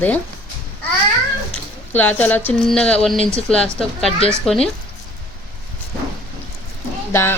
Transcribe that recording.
Cloth అలా చిన్నగా 1 inch క్లాత్తో కట్ చేసుకొని.